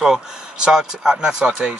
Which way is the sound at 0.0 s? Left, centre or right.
Centre.